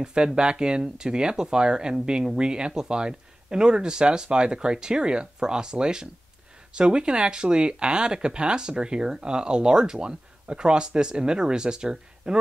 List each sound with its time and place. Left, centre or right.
0.0 s speech: centre